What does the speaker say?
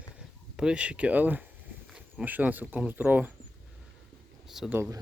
Прищики, але машина цілком здорова. Все добре.